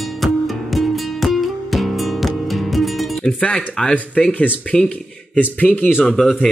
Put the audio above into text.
In fact, I think his pinkies on both